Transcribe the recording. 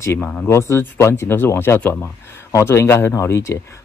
紧嘛，螺丝转紧都是往下转嘛，哦，这个应该很好理解。